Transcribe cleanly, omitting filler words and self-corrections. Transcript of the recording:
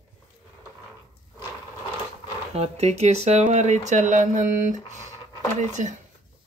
हाथी के सवारी चला नंद अरे चल।